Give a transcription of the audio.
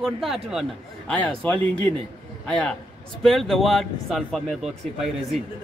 On that bana. Haya, swali ingine. Haya, spell the word sulfamethoxypyrazine.